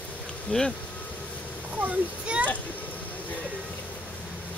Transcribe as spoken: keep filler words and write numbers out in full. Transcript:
Ja. Grote.